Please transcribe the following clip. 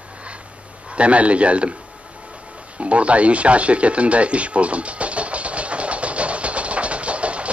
Temelli geldim. Burada inşaat şirketinde iş buldum.